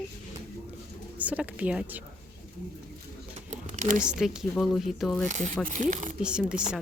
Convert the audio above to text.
45. І ось такий вологий туалетний папір 80.